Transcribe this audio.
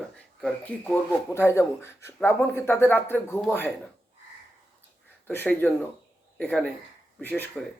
কি করব, কোথায় যাব, এমনকি তাদের রাত্রে ঘুমও হয় না। তো সেই জন্য এখানে বিশেষ করে।